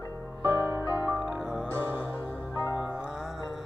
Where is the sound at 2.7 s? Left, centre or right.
Centre.